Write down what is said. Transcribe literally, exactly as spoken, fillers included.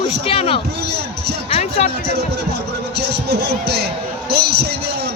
কুষ্টিয়া ন। আমি চট্টগ্রাম। শেষ মুহূর্তে এই সেই।